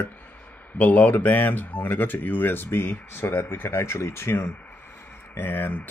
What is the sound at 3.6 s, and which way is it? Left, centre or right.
Speech, left.